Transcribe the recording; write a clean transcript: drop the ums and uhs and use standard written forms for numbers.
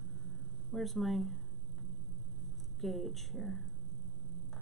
Where's my gauge here?